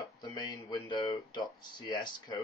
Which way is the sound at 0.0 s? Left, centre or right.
Centre.